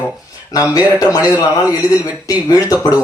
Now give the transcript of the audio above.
நாம் வேறற்ற மனிதர்களானால் எளிதில் வெட்டி வீழ்த்தப்படுவோம்.